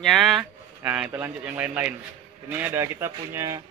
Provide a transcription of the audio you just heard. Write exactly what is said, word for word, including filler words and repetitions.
Nah, kita lanjut yang lain-lain. Ini ada kita punya.